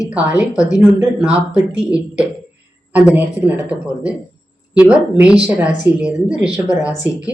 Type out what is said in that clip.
காலை 11:48 அந்த நேரத்துக்கு நடக்க போகிறது. இவர் மேஷ ராசியிலிருந்து ரிஷப ராசிக்கு.